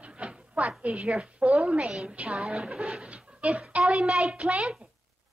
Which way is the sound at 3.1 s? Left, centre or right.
Right.